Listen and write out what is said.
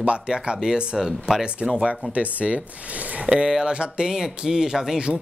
Bater a cabeça parece que não vai acontecer. Ela já tem aqui, já vem junto.